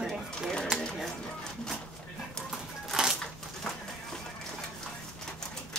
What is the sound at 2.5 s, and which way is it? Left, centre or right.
Music, centre.